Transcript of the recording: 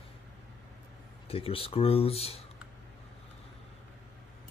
Take your screws.